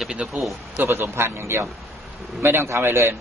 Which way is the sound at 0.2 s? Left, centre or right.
Centre.